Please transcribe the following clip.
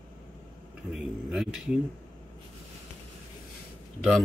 2019. Don